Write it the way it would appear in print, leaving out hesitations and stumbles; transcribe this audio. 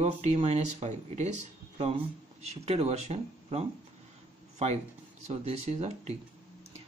Of t minus 5, it is from shifted version from 5. So this is a t.